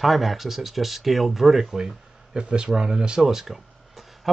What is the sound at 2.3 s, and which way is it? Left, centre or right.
Speech, right.